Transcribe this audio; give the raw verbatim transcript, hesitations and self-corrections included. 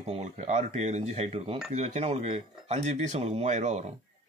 இருக்கும் உங்களுக்கு ஆறு டு ஏழு இன்ச்சு ஹைட் இருக்கும். இது வச்சுன்னா உங்களுக்கு அஞ்சு பீஸ் உங்களுக்கு மூவாயிரம் ரூபா வரும்.